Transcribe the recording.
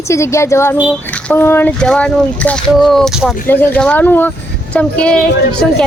છે જગ્યાએ જવાનું, પણ જવાનો વિચાર તો કોમ્પ્લેક્સે જવાનું હોય, જેમ કે કિશન.